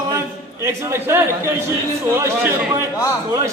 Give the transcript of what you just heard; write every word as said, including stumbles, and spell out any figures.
एकसष्ट, एकसष्ट, एक्क्याऐंशी, सोळाशे रुपये, सोळाशे.